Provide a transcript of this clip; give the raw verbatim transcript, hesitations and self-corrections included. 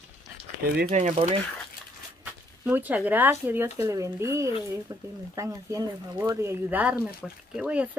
¿Qué dice, doña Paulina? Muchas gracias, Dios que le bendiga, porque me están haciendo el favor de ayudarme, porque ¿qué voy a hacer?